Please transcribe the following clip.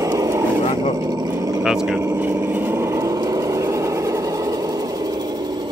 That's good.